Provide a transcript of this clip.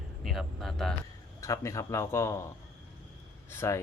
นี่ครับหน้าตาครับนี่ครับเราก็ ใส่